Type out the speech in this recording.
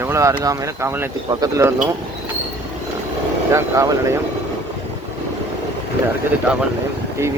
எவ்வளோ அருகாமையில் காவல் நிலையத்துக்கு பக்கத்தில் இருந்தோம். இதுதான் காவல் நிலையம். இந்த இருக்குது காவல் நிலையம். டிவி.